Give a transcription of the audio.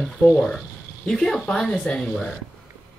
4. You can't find this anywhere.